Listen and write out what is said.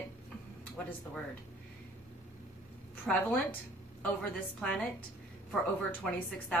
What is the word? Prevalent over this planet for over 26,000.